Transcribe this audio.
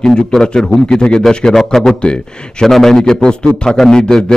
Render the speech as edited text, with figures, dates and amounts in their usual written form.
যুক্তরাষ্ট্রের হুমকি থেকে দেশকে রক্ষা করতে সেনাবাহিনীকে প্রস্তুত থাকার নির্দেশ।